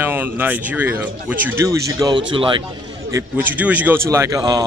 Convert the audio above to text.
Nigeria, what you do is you go to like, a